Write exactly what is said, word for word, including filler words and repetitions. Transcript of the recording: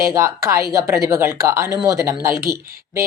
കായിക പ്രതിഭകൾക്ക് അനുമോദനം നൽകി.